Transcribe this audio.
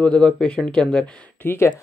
हो जाएगा पेशेंट के अंदर, ठीक है।